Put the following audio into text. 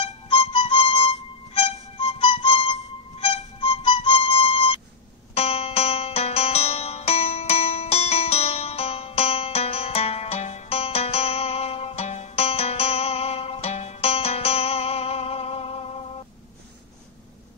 (no speech)